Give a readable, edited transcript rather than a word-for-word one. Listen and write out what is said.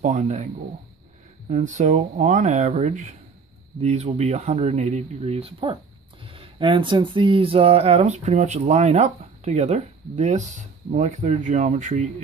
Bond angle. And so on average, these will be 180 degrees apart. And since these atoms pretty much line up together, this molecular geometry